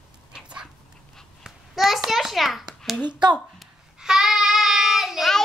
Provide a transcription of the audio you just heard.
Du er Shosha. Ready, go.